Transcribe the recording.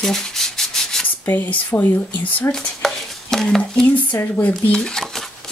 Space for your insert, and insert will be.